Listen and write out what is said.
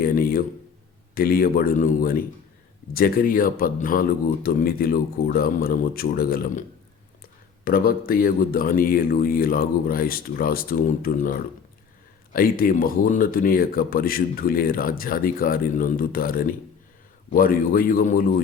అనియో తెలియబడును అని జకరియా 14:9లో కూడా మనము చూడగలము. ప్రవక్తయగు దానియేలు ఈలాగు వ్రాస్తూ ఉంటున్నాడు. అయితే మహోన్నతుని యొక్క పరిశుద్ధులే రాజ్యాధికారి నొందుతారని, వారు యుగయుగములు.